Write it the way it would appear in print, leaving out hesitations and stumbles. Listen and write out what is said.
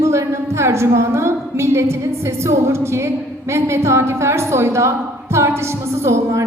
Duygularının tercümanı, milletinin sesi olur ki Mehmet Akif Ersoy da tartışmasız onlardan.